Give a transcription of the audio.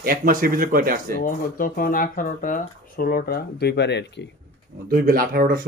এক মাসের ভিতরে কয়টা আসছে? তখন 18টা 16টা দুইবারে আর কি। দুই বেলা 18টা।